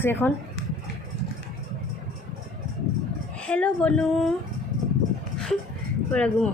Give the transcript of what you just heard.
এখন। হ্যালো বনু, ঘুমো।